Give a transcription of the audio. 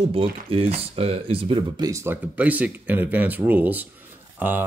Book is a bit of a beast. Like the basic and advanced rules are